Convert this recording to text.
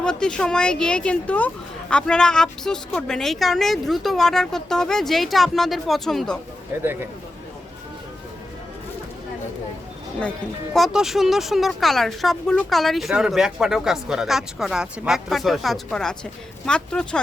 পরবর্তী সময়ে গিয়ে কিন্তু আপনারা আফসোস করবেন, এই কারণে দ্রুত অর্ডার করতে হবে যেইটা আপনাদের পছন্দ। এই দেখেন। দেখেন কত সুন্দর সুন্দর কালার, সবগুলো কালারই সুন্দর। এটা ব্যাক পার্টেও কাজ করা, কাজ করা আছে, ব্যাক পার্টেও কাজ করা আছে, মাত্র।